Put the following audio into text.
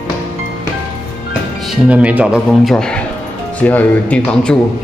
现在没找到工作，只要有地方住。